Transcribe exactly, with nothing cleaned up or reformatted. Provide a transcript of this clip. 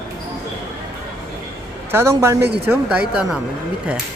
자동 발매기 전부 다 있잖아, 밑에.